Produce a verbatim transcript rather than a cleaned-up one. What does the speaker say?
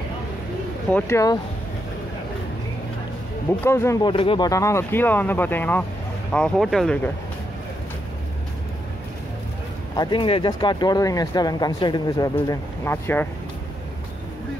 Hotel book ஹவுஸ்ன்னு போட்டிருக்கு. But ஆனால் கீழே வந்து பார்த்தீங்கன்னா ஹோட்டல் இருக்குது. I think they just got totally messed up and constructed this uh, building. Not sure.